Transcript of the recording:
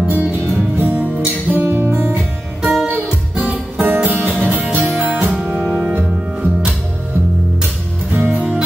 (no speech)